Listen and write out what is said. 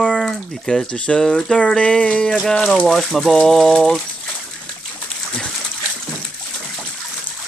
Because they're so dirty, I gotta wash my balls.